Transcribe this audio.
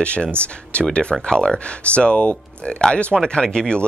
To a different color. So I just want to kind of give you a little